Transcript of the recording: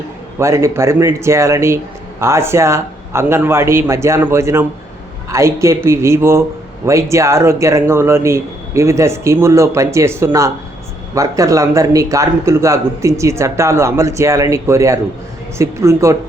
వారిని పర్మనెంట్ చేయాలని, ఆశా, అంగన్వాడీ, మధ్యాహ్న భోజనం, ఐకేపీ, వివో, వైద్య ఆరోగ్య రంగంలోని వివిధ స్కీముల్లో పనిచేస్తున్న వర్కర్లందరినీ కార్మికులుగా గుర్తించి చట్టాలు అమలు చేయాలని కోరారు. Supreme court.